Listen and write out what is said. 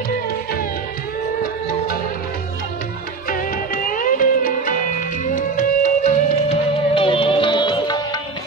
(no speech)